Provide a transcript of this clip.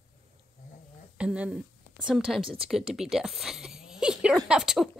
And then sometimes it's good to be deaf. You don't have to